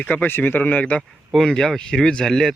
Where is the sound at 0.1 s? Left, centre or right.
Left.